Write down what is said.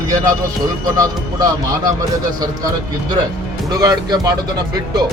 ಏನಾದ್ರೂ ಸ್ವಲ್ಪನಾದ್ರೂ ಕೂಡ ಮಾನ ಮರ್ಯಾದೆ ಸರ್ಕಾರಕ್ಕಿದ್ರೆ ಹುಡುಗಾಟಿಕೆ ಮಾಡೋದನ್ನ ಬಿಟ್ಟು.